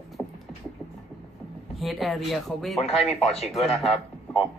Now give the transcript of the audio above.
Head area เขาไม่ คนไข้มีปอดฉีกด้วยนะครับขอ